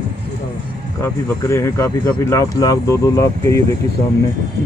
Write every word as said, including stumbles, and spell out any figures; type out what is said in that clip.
काफ़ी बकरे हैं, काफ़ी काफ़ी लाख लाख दो दो लाख के। ये देखिए सामने।